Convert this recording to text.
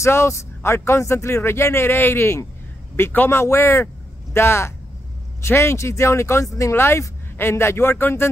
Cells are constantly regenerating. Become aware that change is the only constant in life and that you are